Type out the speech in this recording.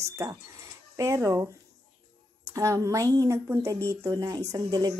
Ka. Pero may nagpunta dito na isang delivery.